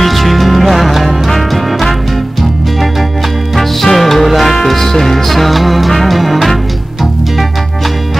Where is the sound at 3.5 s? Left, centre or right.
Centre.